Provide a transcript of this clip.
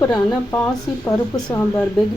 சூப்பரான பாசி பருப்பு சாம்பார்.